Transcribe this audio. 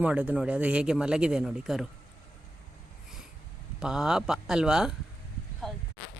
ಮಾಡೋದು ನೋಡಿ, ಅದು ಹೇಗೆ ಮಲಗಿದೆ ನೋಡಿ ಕರು. ಪಾಪ ಅಲ್ವಾ? ಹೌದು.